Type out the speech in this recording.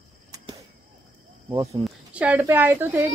बहुत सुंदर। शर्ट पे आए तो थे।